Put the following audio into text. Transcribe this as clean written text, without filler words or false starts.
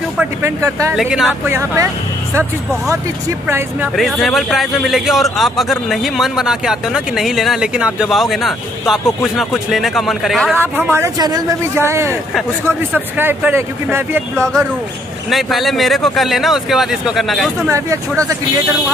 ऊपर डिपेंड करता है, लेकिन आपको यहाँ पे सब चीज बहुत ही चीप प्राइस में रीजनेबल प्राइस में मिलेगी। और आप अगर नहीं मन बना के आते हो ना कि नहीं लेना, लेकिन आप जब आओगे ना तो आपको कुछ ना कुछ लेने का मन करेगा। और आप हमारे चैनल में भी जाएं, उसको भी सब्सक्राइब करें, क्योंकि मैं भी एक ब्लॉगर हूँ। नहीं, पहले मेरे को कर लेना, उसके बाद इसको करना। दोस्तों मैं भी एक छोटा सा क्रिएटर हूँ।